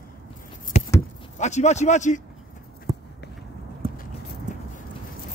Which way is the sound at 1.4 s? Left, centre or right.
Left.